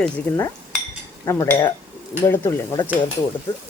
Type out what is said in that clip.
വെച്ചിരിക്കുന്ന നമ്മുടെ വെളുത്തുള്ളിയും കൂടെ ചേർത്ത് കൊടുത്ത്.